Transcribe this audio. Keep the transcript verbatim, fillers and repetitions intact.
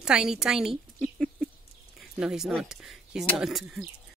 Tiny, tiny. No, he's not. He's not.